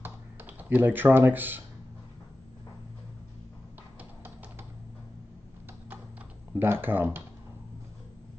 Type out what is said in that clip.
Electronics.com.